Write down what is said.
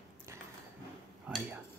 Aia.